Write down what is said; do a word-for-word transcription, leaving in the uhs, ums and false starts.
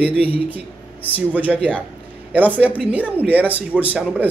Henrique Silva de Aguiar. Ela foi a primeira mulher a se divorciar no Brasil.